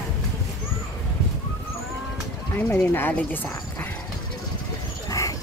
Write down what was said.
Ay, mali na ali di saka.